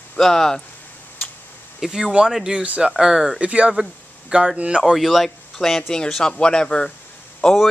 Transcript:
If you want to do so, or if you have a garden or you like planting or something, whatever,